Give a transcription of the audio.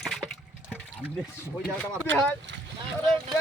ওই জায়গাটা।